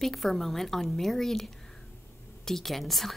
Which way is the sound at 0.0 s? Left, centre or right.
Centre.